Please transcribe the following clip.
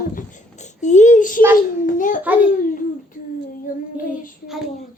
Yeşil ne Hadi. öldürdü? Yanında yeşil Hadi.